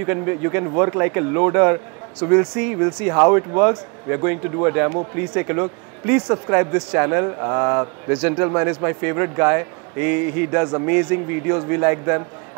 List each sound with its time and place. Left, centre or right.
0.0 s speech: right